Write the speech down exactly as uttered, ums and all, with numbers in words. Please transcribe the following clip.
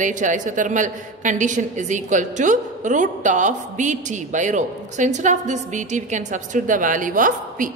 Isothermal condition is equal to root of B T by rho. So instead of this B T, we can substitute the value of P.